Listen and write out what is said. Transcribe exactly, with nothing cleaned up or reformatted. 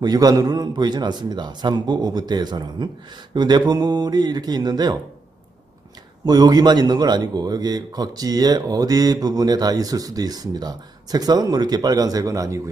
뭐 육안으로는 보이진 않습니다. 삼 부, 오 부 때에서는. 그리고 내포물이 이렇게 있는데요. 뭐 여기만 있는 건 아니고 여기 각지의 어디 부분에 다 있을 수도 있습니다. 색상은 뭐 이렇게 빨간색은 아니고요.